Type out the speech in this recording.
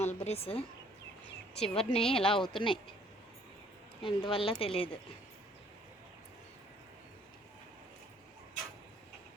Mulberries చివరిని ఇలా అవుతున్నాయి, ఎందువల్ల తెలియదు.